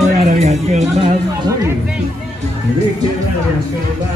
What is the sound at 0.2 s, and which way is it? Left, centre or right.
Music, right.